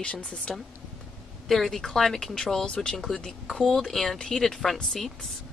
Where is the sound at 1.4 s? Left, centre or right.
Centre.